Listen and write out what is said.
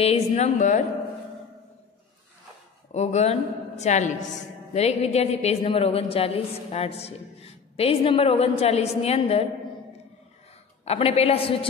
Page number 39. દરેક વિદ્યાર્થી page number 39 કાઢશે. પેજ નંબર 39ની અંદર આપણે પહેલાં સૂચના.